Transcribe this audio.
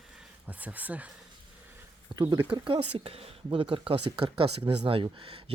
Оце все. А тут буде каркасик, не знаю.